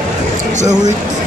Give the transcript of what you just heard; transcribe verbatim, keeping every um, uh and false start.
So